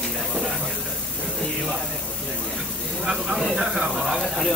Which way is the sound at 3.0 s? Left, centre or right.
Centre.